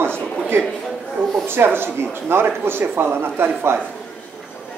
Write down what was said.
Porque observa o seguinte, na hora que você fala na tarifagem,